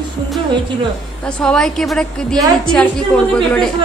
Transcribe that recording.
সুন্দর হয়েছিল। তা সবাইকে এবারে দিয়ে দিচ্ছি, আর কি করবো এগুলো।